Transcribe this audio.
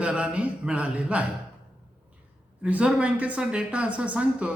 दराने मिळालेला आहे. रिझर्व्ह बँकेचा डेटा असा सांगतो.